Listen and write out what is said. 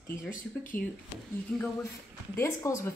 These are super cute. You can go with, this goes with